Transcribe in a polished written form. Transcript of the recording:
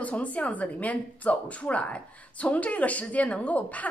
从巷子里面走出来，从这个时间能够判。